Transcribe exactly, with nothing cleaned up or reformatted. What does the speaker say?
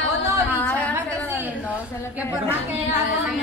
Oh, no, bicha, más que sí. Que por más que